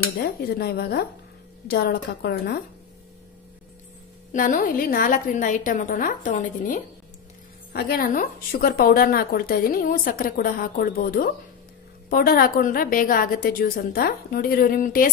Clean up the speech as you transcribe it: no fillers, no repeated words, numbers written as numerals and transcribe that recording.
ಇದೆ. ಇದನ್ನ ಇವಾಗ ಜಾರೊಳಗೆ ಹಾಕೊಳ್ಳೋಣ. ನಾನು ಇಲ್ಲಿ 4ರಿಂದ 5 ಟೊಮೆಟೊನ ತಗೊಂಡಿದ್ದೀನಿ. ಹಾಗೆ ನಾನು ಶುಗರ್ ಪೌಡರ್ನ ಹಾಕೊಳ್ತಾ ಇದ್ದೀನಿ. ನೀವು ಸಕ್ಕರೆ ಕೂಡ ಹಾಕೊಳ್ಬೋದು. ಪೌಡರ್ ಹಾಕೊಂಡ್ರೆ ಬೇಗ ಆಗುತ್ತೆ ಜ್ಯೂಸ್ ಅಂತ. ನೋಡಿ, ನಿಮ್ಮ ಟೇಸ್ಟ್.